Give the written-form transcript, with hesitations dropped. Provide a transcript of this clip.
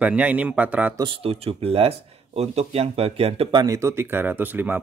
Bannya ini 417, untuk yang bagian depan itu 350.